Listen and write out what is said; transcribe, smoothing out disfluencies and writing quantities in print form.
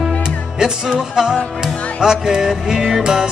It's so hot I can't hear my.